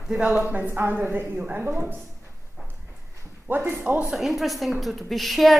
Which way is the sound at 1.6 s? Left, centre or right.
Right.